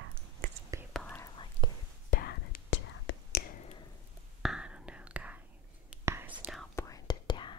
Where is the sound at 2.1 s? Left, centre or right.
Left.